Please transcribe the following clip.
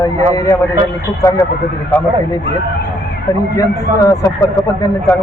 या एरियामध्ये त्यांनी खूप चांगल्या पद्धतीने कामं केलेली आहेत आणि जनसंपर्क पण त्यांनी चांगला.